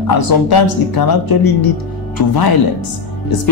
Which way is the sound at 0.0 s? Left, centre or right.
Left.